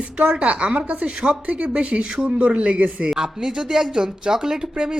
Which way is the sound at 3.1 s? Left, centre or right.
Centre.